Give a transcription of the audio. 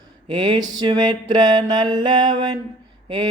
യേശുവെത്ര നല്ലവൻ.